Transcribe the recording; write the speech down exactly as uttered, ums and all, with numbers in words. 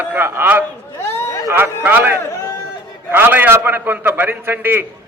ఆ- ఆ కాల కాలయాపన కొంత భరించండి.